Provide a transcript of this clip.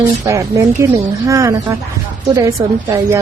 18 เน้นที่ 15 นะคะ ผู้ใดสนใจอย่า